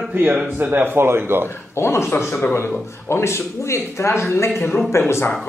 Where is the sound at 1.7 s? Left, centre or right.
Left.